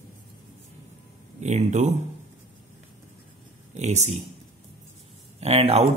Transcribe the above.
into AC, and out.